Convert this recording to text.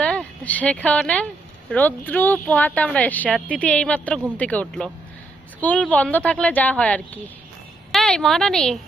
সেখানে রৌদ্র পোহাতে আমরা এসে, আর তিথি এইমাত্র ঘুম থেকে উঠলো। স্কুল বন্ধ থাকলে যা হয় আর কি। এই মহারানী।